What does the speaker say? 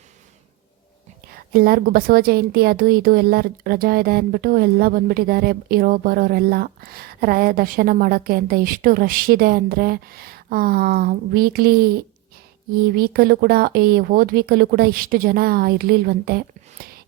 ಎಲ್ಲರಿಗೂ ಬಸವ ಜಯಂತಿ ಅದು ಇದು ಎಲ್ಲ ರಜಾ ಇದೆ ಅಂದ್ಬಿಟ್ಟು ಎಲ್ಲ ಬಂದುಬಿಟ್ಟಿದ್ದಾರೆ ಇರೋ ಬರೋರೆಲ್ಲ ರಾಯ ದರ್ಶನ ಮಾಡೋಕ್ಕೆ ಅಂತ. ಎಷ್ಟು ರಶ್ ಇದೆ ಅಂದರೆ, ವೀಕ್ಲಿ ಈ ವೀಕಲ್ಲೂ ಕೂಡ, ಈ ಹೋದ ವೀಕಲ್ಲೂ ಕೂಡ ಇಷ್ಟು ಜನ ಇರಲಿಲ್ವಂತೆ.